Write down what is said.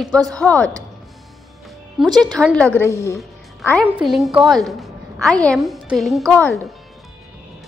It was hot. मुझे ठंड लग रही है। I am feeling cold. I am feeling cold.